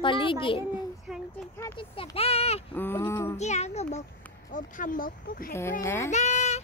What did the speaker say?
Paligid. 맛있는 간식 사줬다. 네. 우리 도지하고 밥 먹고 갈 거예요. 네.